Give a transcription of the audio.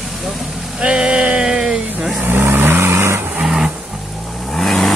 Hey!